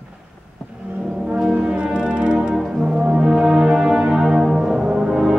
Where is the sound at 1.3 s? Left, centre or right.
Right.